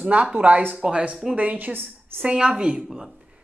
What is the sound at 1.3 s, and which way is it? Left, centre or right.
Speech, right.